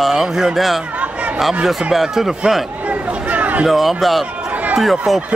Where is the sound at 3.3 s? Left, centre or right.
Right.